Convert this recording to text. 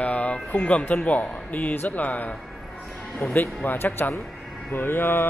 Khung gầm thân vỏ đi rất là ổn định và chắc chắn với.